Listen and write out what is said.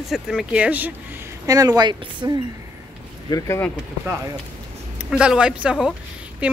ست مكياج. هنا ال wipes. غير كده أنا كنت بتاع يا ده ال wipes اهو. في.